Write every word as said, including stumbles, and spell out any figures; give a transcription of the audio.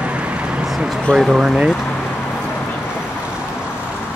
This is quite ornate.